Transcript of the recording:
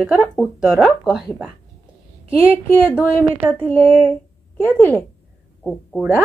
ଉତ୍ତର କହିବା। କିଏ କିଏ ଦୁଇ ମିତ ଥିଲେ? କିଏ ଥିଲେ? କୁକୁଡ଼ା।